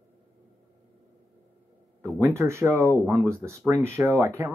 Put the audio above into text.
the winter show, one was the spring show. I can't